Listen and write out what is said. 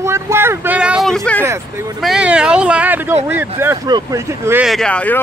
Wouldn't work, man. I don't understand. Man, I was like, I had to go readjust real quick, kick the leg out, you know.